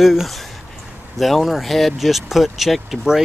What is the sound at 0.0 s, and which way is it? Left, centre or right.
Speech, centre.